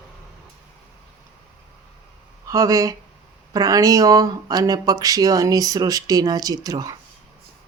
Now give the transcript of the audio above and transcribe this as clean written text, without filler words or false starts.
હવે પ્રાણીઓ અને પક્ષીઓની સૃષ્ટિના ચિત્રો.